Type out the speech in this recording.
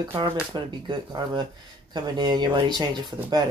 Karma, it's going to be good karma coming in. Your money changing for the better.